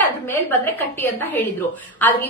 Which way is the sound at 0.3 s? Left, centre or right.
Centre.